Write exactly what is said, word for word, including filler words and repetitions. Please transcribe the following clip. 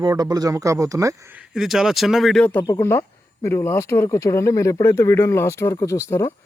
డబ్బులు జమ కాబోతున్నాయి. ఇది చాలా చిన్న వీడియో, తప్పకుండా మీరు లాస్ట్ వరకు చూడండి. మీరు ఎప్పుడైతే వీడియోని లాస్ట్ వరకు చూస్తారో.